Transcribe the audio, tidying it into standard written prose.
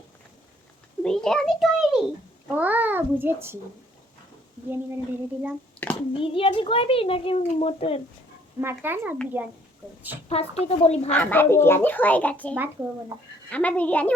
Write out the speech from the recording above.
বিরিয়ানি তৈরি। ও বুঝেছি, বিরিয়ানি এখানে ঢেলে দিলাম। বিরিয়ানি করবি নাকি মটন? মাটন আর বিরিয়ানি করছি। ফার্স্টে তো বলি ভাত করবো। আমার বিরিয়ানি হয়ে গেছে। ভাত করবো না। আমার বিরিয়ানি।